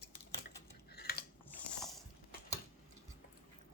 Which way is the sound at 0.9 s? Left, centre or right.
Left.